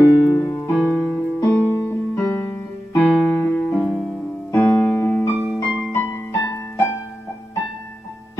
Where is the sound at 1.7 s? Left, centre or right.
Left.